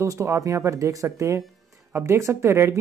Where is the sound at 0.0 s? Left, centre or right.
Right.